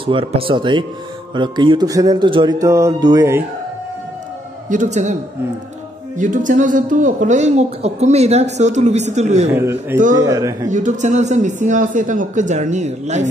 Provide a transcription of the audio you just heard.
হোৱাৰ পাছত ei, odokké YouTube channel tu jorito duye ei? YouTube channel? YouTube channel sé tu okolai ngok okkomé idak so tu lubisutu luye. To YouTube channel sé Mising Ao sé eta ngokké journey, life.